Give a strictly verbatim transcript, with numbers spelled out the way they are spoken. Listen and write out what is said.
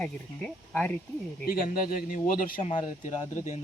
ಆಗಿರುತ್ತೆ ಆ ರೀತಿ. ಈಗ ಅಂದಾಜಾಗಿ ನೀವು ಹೋದ ವರ್ಷ ಮಾರಿರ್ತೀರಾ, ಅದ್ರದ್ದು ಏನು?